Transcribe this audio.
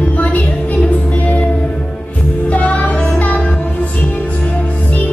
Maneras de no ser, tanta conciencia.